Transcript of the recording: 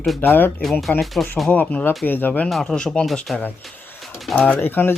Diode এবং connector সহ আপনারা পেয়ে যাবেন 1850 টাকায়। আর এখানে।